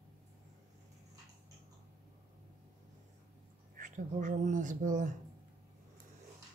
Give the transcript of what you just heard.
Чтобы уже у нас было.